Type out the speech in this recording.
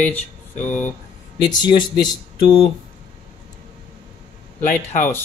So let's use these two lighthouse.